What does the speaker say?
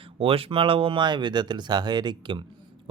ഊഷ്മളവുമായ വിധത്തിൽ സഹകരിക്കും.